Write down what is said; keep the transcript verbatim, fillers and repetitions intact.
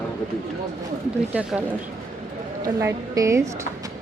দুইটা কালার, একটা light paste.